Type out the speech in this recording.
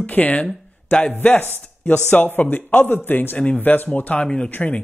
You can divest yourself from the other things and invest more time in your training.